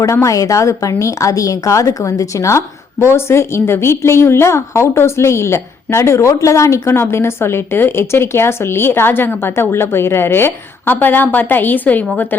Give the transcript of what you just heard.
உடமா ஏதாவது பண்ணி அது என் காதுக்கு வந்துச்சுன்னா போஸு இந்த வீட்லயும் இல்லை, அவுட் ஹவுஸ்லயும் இல்லை, நடு ரோட்ல தான் நிக்கணும் அப்படின்னு சொல்லிட்டு எச்சரிக்கையா சொல்லி ராஜாங்க பார்த்தா உள்ள போயிடுறாரு. அப்பதான் பார்த்தா ஈஸ்வரி முகத்துல